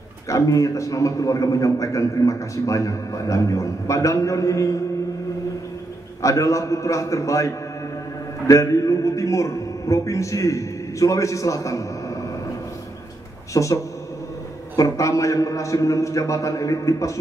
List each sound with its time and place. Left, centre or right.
0.3 s a man's voice: left
6.2 s a man's voice: left
13.5 s a man's voice: left
14.8 s a man's voice: left